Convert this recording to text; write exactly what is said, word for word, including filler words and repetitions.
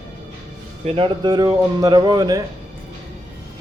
പിന്നെ അടുത്തൊരു ഒന്നര പവന്.